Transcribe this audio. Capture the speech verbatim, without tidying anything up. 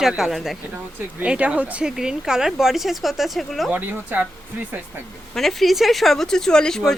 Colour দেখেন। এটা হচ্ছে গ্রিন। এটা হচ্ছে green colour. Body size কত আছে এগুলো? বডি হচ্ছে আট, ফ্রি সাইজ থাকবে। মানে ফ্রি সাইজ, সর্বোচ্চ চুয়াল্লিশ।